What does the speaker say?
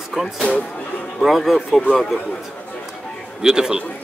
Concert, Brother for Brotherhood. Beautiful.